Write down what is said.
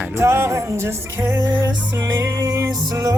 ายรูปกันอยู่ Darling, just kiss me slow.